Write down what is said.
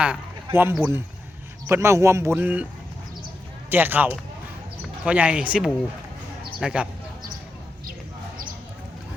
ฮ่วมบุญ เพิ่นมาฮ่วมบุญแจกข้าวพ่อใหญ่ซีบูนะครับ